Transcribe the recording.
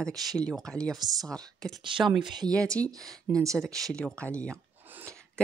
داك الشيء اللي وقع ليا في الصغر. قالت لك jamais في حياتي ننسى داك الشيء اللي وقع ليا.